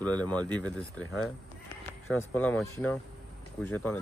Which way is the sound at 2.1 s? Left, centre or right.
Centre.